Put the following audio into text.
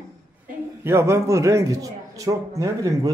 Ya ben bu rengi çok ne bileyim.